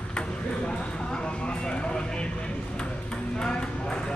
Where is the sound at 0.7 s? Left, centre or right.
Centre.